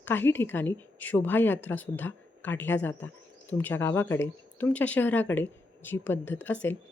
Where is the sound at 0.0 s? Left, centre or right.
Centre.